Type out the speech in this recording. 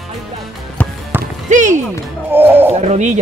¡Sí! La rodilla.